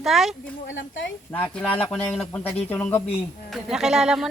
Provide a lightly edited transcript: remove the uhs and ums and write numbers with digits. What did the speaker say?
Tay? Hindi mo alam, tay? Nakilala ko na yung nagpunta dito nung gabi. Nakilala mo.